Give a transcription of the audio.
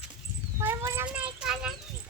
পারবো না এখানে।